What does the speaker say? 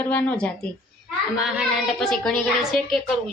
કરવા ન જાતી. આમાં આહાના તો પછી ઘણી ઘણી છે કે કરવું.